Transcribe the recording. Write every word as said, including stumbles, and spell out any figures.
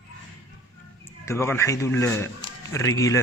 دابا غنحيدو ال régulateur.